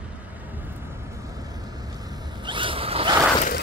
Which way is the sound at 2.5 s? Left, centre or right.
Right.